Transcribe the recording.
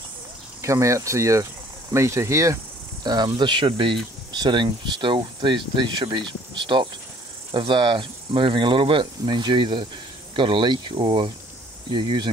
Come out to your meter here. This should be sitting still. These should be stopped. If they're moving a little bit, it means you either got a leak or you're using